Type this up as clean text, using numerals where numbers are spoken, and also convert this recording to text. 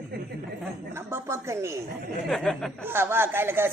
நம்ம பக்கம் நீ வா, வா, கையில.